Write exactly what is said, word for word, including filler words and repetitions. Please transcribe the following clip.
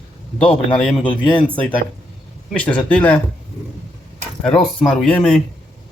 Dobry, nalejemy go więcej, tak myślę, że tyle. Rozsmarujemy.